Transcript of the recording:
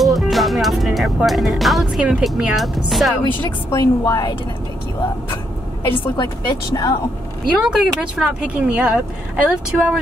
Dropped me off at an airport, and then Alex came and picked me up. So we should explain why I didn't pick you up. I just look like a bitch now. You don't look like a bitch for not picking me up. I live 2 hours.